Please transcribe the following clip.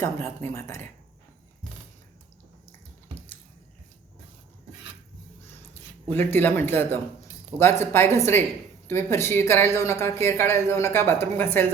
काम राहत नाही म्हाताऱ्या. उलट तिला म्हटलं जातं, उगाच पाय घसरेल, तुम्ही फरशी करायला जाऊ नका, केर काढायला जाऊ नका, बाथरूम घासायला.